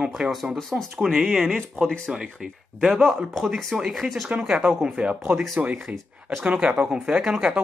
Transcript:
Compréhension de sens تكون هي نيت production écrite. دابا ال production écrite اش كانوا كيعطيوكم فيها؟ Production écrite اش كانوا كيعطيوكم فيها؟ كانوا كيعطيوكم.